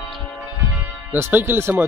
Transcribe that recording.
د سپۍ کلي څخه.